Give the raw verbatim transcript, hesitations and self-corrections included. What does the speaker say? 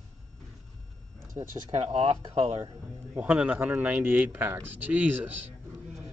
So that's just kinda off color. One in a hundred ninety-eight packs. Jesus.